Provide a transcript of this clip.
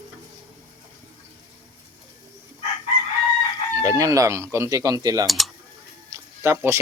Ganyan lang, konti-konti lang. Tapos,